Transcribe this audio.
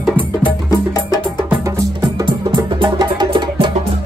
(no speech)